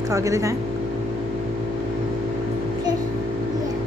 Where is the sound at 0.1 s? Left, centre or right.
Centre.